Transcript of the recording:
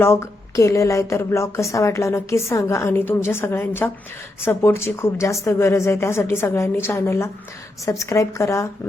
Blog केलेला आहे. तर ब्लॉग कसा वाटला नक्कीच सांगा आणि तुमच्या सगळ्यांच्या सपोर्टची खूप जास्त गरज आहे, त्यासाठी सगळ्यांनी चॅनलला सबस्क्राईब करा.